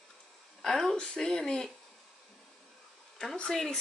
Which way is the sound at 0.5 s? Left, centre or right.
Centre.